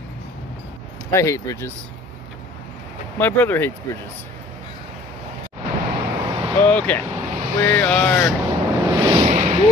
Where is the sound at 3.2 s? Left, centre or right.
Centre.